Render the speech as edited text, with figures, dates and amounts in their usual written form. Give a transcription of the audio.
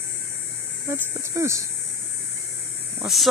That's Moose. What's